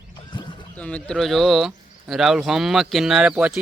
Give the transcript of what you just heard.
તો મિત્રો, જો રાહુલ હોમમાં કિનારે પહોંચી.